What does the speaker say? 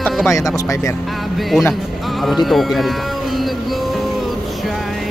Kabayan, tapos fiber. Una. Tapos dito okay na rin to.